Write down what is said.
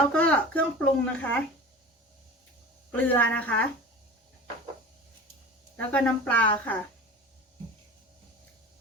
แล้วก็เครื่องปรุงนะคะ เกลือนะคะ แล้วก็น้ำปลาค่ะ